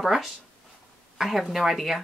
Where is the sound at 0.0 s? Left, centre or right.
Centre.